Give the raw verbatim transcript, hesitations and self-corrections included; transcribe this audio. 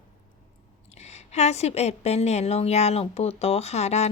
ห้าสิบเอ็ด เป็นเหรียญลงยาหลวงปู่โต๊ะค่ะด้าน